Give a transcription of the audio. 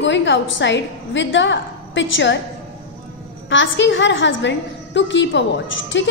Going outside with the pitcher, asking her husband to keep a watch. ठीक।